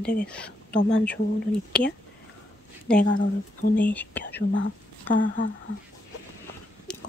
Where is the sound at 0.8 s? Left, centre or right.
Left.